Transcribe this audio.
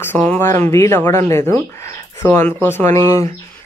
సోమవారం వీలు అవ్వడం లేదు. సో అందుకోసమని.